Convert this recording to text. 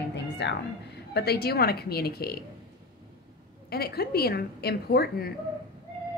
Things down. But they do want to communicate. And it could be important.